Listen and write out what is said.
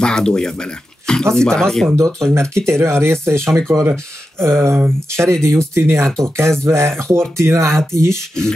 Vádolja vele. Azt hittem, azt mondod, hogy mert kitér olyan részre, és amikor Serédi Jusztiniántól kezdve Horthyt is.